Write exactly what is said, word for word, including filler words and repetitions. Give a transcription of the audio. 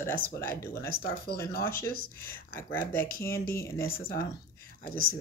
That's what I do. When I start feeling nauseous, I grab that candy, and then since I, I just